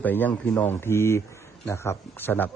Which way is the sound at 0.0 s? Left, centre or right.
Centre.